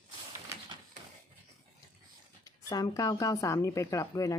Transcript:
3993 นี่ไปกลับด้วยนะ